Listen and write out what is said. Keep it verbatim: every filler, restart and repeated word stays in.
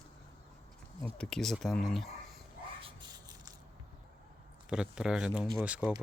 От такі затемнення. Перед переглядом обов'язково.